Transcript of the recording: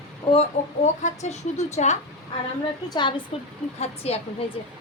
ও ও খাচ্ছে শুধু চা, আর আমরা একটু চা বিস্কুট খাচ্ছি এখন। এই যে।